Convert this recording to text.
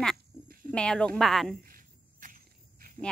น่ะ แมวโรงพยาบาล